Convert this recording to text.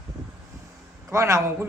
Các bác nào có.